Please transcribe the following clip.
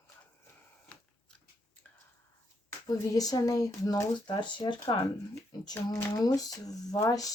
Повішений, знову старший аркан. Чомусь.